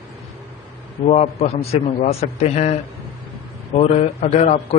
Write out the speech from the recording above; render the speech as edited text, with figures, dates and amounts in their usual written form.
वो आप हमसे मंगवा सकते हैं। और अगर आपको